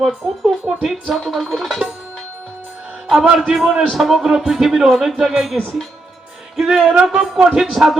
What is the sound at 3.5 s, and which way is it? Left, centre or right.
A man's voice, centre.